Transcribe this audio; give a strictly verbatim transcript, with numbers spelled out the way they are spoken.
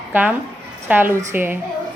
કામ ચાલુ છે.